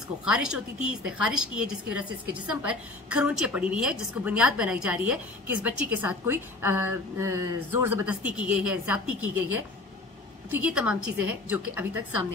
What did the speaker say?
इसको खारिश होती थी, इसने खारिश की है, जिसकी वजह से इसके जिस्म पर खरोंचे पड़ी हुई है, जिसको बुनियाद बनाई जा रही है कि इस बच्ची के साथ कोई जोर जबरदस्ती की गई है, ज्यादती की गई है। तो ये तमाम चीजें हैं जो कि अभी तक सामने।